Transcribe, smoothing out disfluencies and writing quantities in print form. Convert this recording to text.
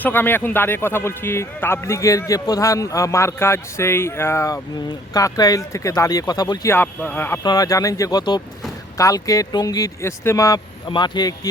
দর্শক, আমি এখন দাঁড়িয়ে কথা বলছি তাবলিগের যে প্রধান মার্কাজ সেই কাকরাইল থেকে দাঁড়িয়ে কথা বলছি। আপনারা জানেন যে গত কালকে টঙ্গীর ইজতেমা মাঠে একটি